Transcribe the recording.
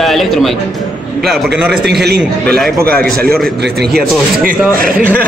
Electrumite. Claro, porque no restringe Link. De la época que salió restringía todo. Todo, restringe.